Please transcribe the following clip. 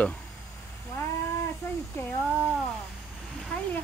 哇，所以给哦，太厉。